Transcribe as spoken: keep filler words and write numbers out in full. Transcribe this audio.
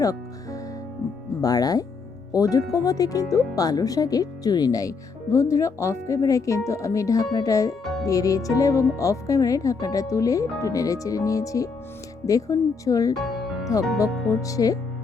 বাড়ায়। ওজন কমাতে কিন্তু পালং শাকের জুড়ি নাই। বন্ধুরা, অফ ক্যামেরায় কিন্তু আমি ঢাকনাটা দিয়ে দিয়েছিলাম এবং অফ ক্যামেরায় ঢাকনাটা তুলে একটু নেড়ে চেড়ে নিয়েছি। দেখুন, ঝোল থকবক করছে।